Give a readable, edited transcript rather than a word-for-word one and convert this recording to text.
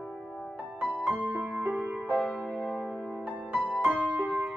(no speech)